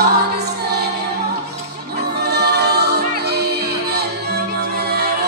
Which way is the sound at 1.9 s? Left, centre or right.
Right.